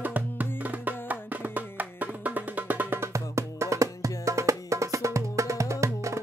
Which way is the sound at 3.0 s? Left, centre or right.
Right.